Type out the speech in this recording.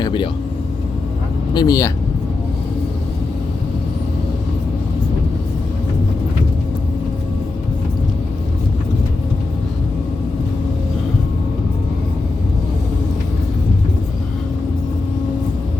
ครับพี่เดียว ไม่มีอ่ะ